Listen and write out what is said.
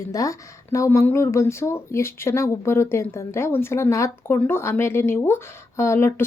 ನಾವು ಮಂಗಳೂರು ಬನ್ಸು ಎಷ್ಟು ಚೆನ್ನಾಗಿ ಉಬ್ಬರುತ್ತೆ ಅಂತಂದರೆ, ಒಂದು ಸಲ ನಾದ್ಕೊಂಡು ಆಮೇಲೆ ನೀವು.